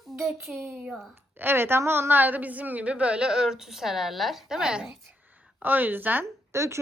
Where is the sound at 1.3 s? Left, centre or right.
Right; by 4.9 s centre.